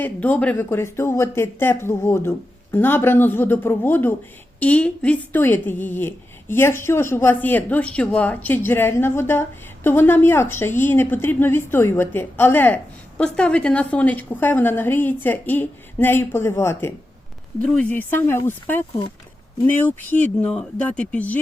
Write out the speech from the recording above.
Добре використовувати теплу воду, набрану з водопроводу, і відстояти її. Якщо ж у вас є дощова чи джерельна вода, то вона м'якша, її не потрібно відстоювати, але поставити на сонечку, хай вона нагріється, і нею поливати. Друзі, саме у спеку необхідно дати підживлення.